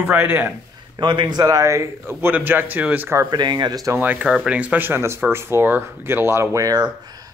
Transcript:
Right in. The only things that I would object to is carpeting. I just don't like carpeting, especially on this first floor. We get a lot of wear.